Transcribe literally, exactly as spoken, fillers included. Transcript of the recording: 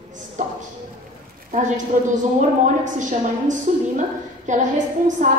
Estoque. Tá? A gente produz um hormônio que se chama insulina, que ela é responsável